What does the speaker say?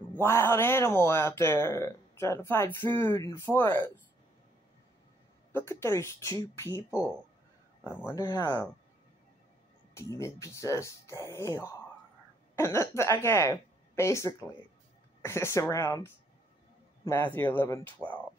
Wild animal out there trying to find food in the forest. Look at those two people. I wonder how demon possessed they are. And okay, basically, it's around Matthew 11:12.